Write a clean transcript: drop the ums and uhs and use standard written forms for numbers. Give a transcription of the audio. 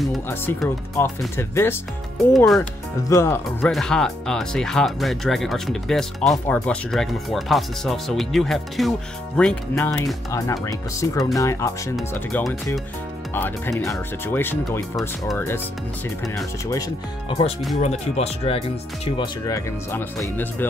Synchro off into this, or the Red Hot, say Hot Red Dragon Archfiend Abyss off our Buster Dragon before it pops itself. So we do have two rank 9, not rank, but Synchro 9 options to go into, depending on our situation, going first, or let's say depending on our situation. Of course, we do run the two Buster Dragons. Two Buster Dragons, honestly, in this build.